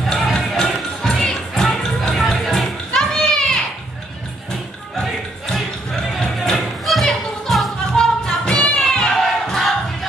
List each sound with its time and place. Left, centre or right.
0.0 s music: centre
6.1 s music: centre
6.8 s a sound: centre
7.1 s music: centre
7.9 s music: centre
9.0 s crowd: centre